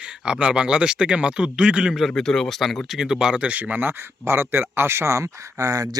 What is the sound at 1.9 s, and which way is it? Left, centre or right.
Speech, centre.